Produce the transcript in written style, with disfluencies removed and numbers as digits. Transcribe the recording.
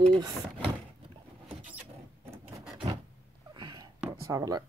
Wolf. Let's have a look.